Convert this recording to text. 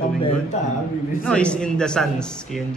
Doing good. No, he's in the Suns. Keon.